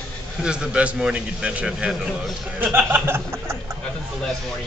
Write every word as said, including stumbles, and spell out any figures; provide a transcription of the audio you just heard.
This is the best morning adventure I've had in a long time. Not since the last morning.